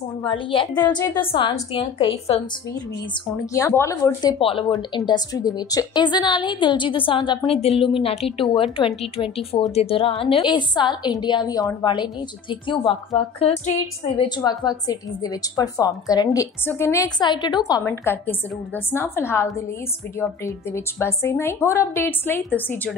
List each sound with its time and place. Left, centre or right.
0.2 s a woman's voice: centre
3.5 s a woman's voice: centre